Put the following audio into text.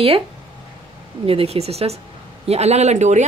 ये देखिए सिस्टर्स, ये अलग अलग डोरियाँ।